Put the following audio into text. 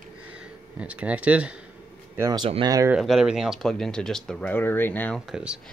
And it's connected. The other ones don't matter. I've got everything else plugged into just the router right now because